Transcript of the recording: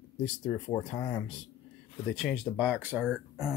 At least 3 or 4 times. But they changed the box art.